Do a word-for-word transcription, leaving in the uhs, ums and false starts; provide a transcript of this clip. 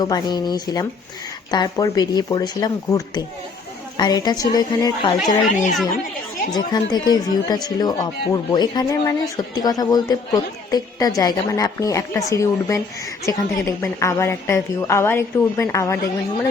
বানিয়ে নিয়েছিলাম। তারপর বেরিয়ে পড়েছিলাম ঘুরতে। আর এটা ছিল এখানের কালচারাল মিউজিয়াম, যেখান থেকে ভিউটা ছিল অপূর্ব। এখানে মানে সত্যি কথা বলতে প্রত্যেকটা জায়গা, মানে আপনি একটা সিঁড়ি উঠবেন, সেখান থেকে দেখবেন আবার একটা ভিউ, আবার একটু উঠবেন, আবার দেখবেন, মানে।